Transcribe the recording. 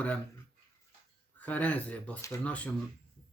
Herezję, bo z pewnością.